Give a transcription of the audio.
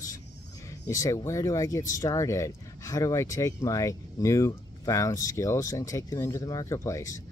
You say, where do I get started? How do I take my new found skills and take them into the marketplace?